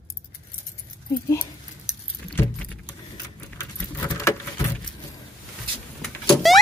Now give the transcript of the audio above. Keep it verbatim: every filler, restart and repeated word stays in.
おいで。